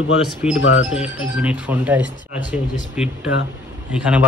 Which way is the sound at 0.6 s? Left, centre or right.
Left.